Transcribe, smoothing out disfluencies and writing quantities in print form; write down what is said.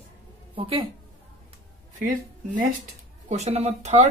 Okay, फिर next question number third.